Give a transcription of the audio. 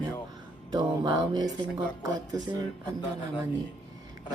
또 마음의 생각과 뜻을 판단하나니.